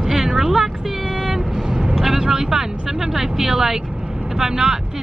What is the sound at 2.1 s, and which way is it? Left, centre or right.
Speech, centre.